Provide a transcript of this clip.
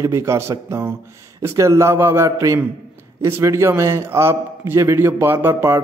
भी कर सकता हूँ। इसके अलावा वह ट्रिम, इस वीडियो में आप ये वीडियो बार बार पढ़।